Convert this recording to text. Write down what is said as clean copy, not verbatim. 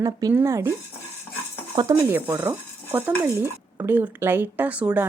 பின்னாடி கொத்தமல்லியை போடுறோம். கொத்தமல்லி அப்படியே ஒரு லைட்டாக சூடான.